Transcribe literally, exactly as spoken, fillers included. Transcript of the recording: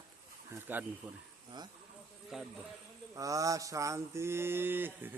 হ্যাঁ, কাটবো পরে। হ্যাঁ। কাটবো। আ শান্তি।